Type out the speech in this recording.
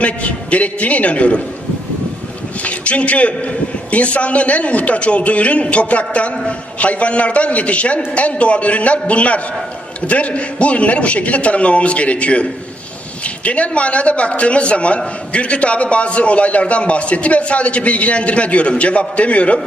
Gerektiğine inanıyorum. Çünkü insanlığın en muhtaç olduğu ürün topraktan, hayvanlardan yetişen en doğal ürünler bunlardır. Bu ürünleri bu şekilde tanımlamamız gerekiyor. Genel manada baktığımız zaman Gürgüt abi bazı olaylardan bahsetti. Ben sadece bilgilendirme diyorum, cevap demiyorum.